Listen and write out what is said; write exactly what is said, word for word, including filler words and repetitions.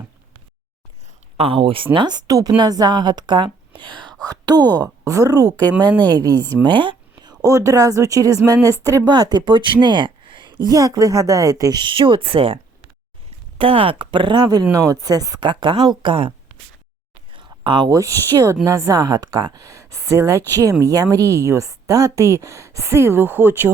А ось наступна загадка. Хто в руки мене візьме, одразу через мене стрибати почне. Як ви гадаєте, що це? Так, правильно, це скакалка. А ось ще одна загадка. Силачем я мрію стати, силу хочу.